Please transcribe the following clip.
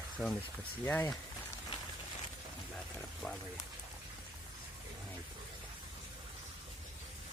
Сонечко сіяє. Завтра плаває.